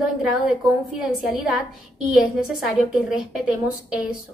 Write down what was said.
En grado de confidencialidad y es necesario que respetemos eso.